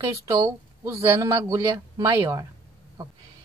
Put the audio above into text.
Que eu estou usando uma agulha maior.